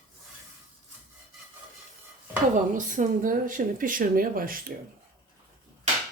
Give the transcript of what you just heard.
Tavam ısındı. Şimdi pişirmeye başlıyorum.